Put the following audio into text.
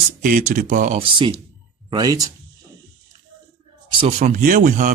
A to the power of c, right? So from here we have